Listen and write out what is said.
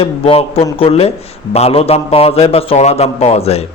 বপন করলে ভালো দাম পাওয়া যায় বা চড়া দাম পাওয়া যায়।